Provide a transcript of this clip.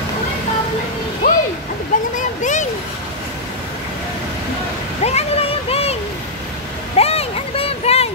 Hoy! Ano ba naman yan, Beng? Beng, ano ba yan, Beng? Beng! Ano ba yan, Beng?